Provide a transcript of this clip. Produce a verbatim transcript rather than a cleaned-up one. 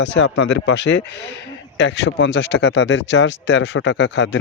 আছে আপনাদের পাশে। একশো পঞ্চাশ টাকা তাদের চার্জ, তেরোশো টাকা খাদ্য।